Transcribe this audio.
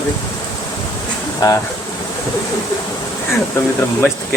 હા, તો મિત્રો મસ્ત.